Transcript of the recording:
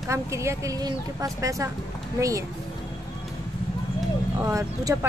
काम क्रिया के लिए इनके पास पैसा नहीं है और पूजा पाठ।